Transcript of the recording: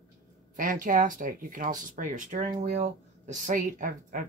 Fantastic. You can also spray your steering wheel, the seat. I've